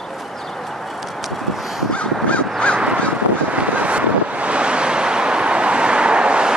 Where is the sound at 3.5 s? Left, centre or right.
Right.